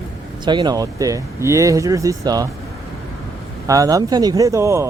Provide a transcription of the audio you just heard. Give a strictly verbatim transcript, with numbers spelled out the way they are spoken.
자기는 어때? 이해해 줄 수 있어? 아, 남편이 그래도.